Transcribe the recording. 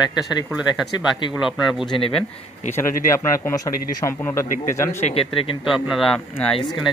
একটা শাড়ি খুলে দেখাচ্ছি, বাকিগুলো আপনারা বুঝে নেবেন। এছাড়া যদি আপনারা কোনো শাড়ি যদি সম্পূর্ণটা দেখতে চান, সেক্ষেত্রে কিন্তু আপনারা স্ক্রিনে।